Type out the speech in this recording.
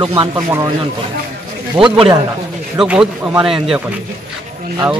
ଲୋକମାନଙ୍କର ମନୋରଞ୍ଜନ କଲୁ। ବହୁତ ବଢ଼ିଆ ହେଲା, ଲୋକ ବହୁତ ମାନେ ଏନ୍ଜୟ କଲେ। ଆଉ।